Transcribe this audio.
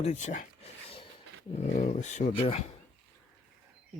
Ось сюди.